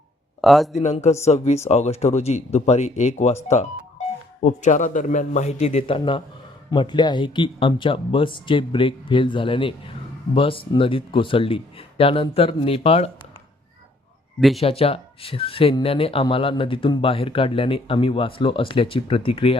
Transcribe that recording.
आज दिनांक 26 ऑगस्ट रोजी दुपारी 1 वाजता उपचारादरम्यान माहिती देताना म्हटले आहे की आमच्या बसचे ब्रेक फेल झाल्याने बस नदीत कोसळली. त्यानंतर नेपाळ देशाच्या सैन्याने आम्हाला नदीतून बाहेर काढल्याने आम्ही वाचलो असल्याची प्रतिक्रिया.